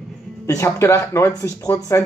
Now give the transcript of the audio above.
Ich habe gedacht, 90%